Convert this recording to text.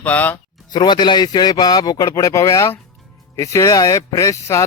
पहा, सुरुवातीला ही शेळी पहा, बोकड पुढे पाहूया. ही शेळी आहे फ्रेश 7.